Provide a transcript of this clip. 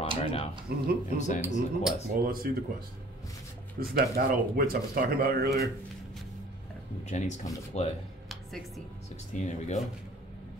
On right now. You know what I'm saying? This is a quest. Well, let's see the quest. This is that battle of wits I was talking about earlier. Ooh, Jenny's come to play. 16. 16, there we go.